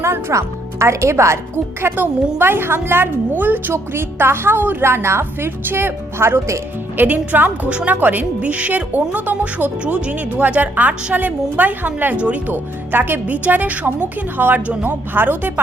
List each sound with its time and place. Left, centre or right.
0.0 s speech: right
1.8 s a woman's voice: right
4.8 s speech: right
12.1 s a woman's voice: right